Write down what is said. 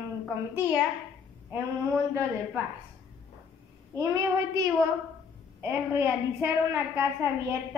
Con mi tía en un mundo de paz. Y mi objetivo es realizar una casa abierta.